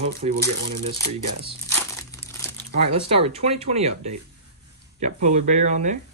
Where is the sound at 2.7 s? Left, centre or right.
Centre.